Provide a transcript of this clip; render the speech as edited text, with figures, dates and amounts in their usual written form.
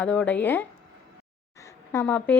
அதோடைய நம்ம.